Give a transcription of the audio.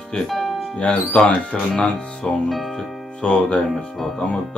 Yəni danışığından hiss olunur ki, soyuq dəyməsi var. Amma.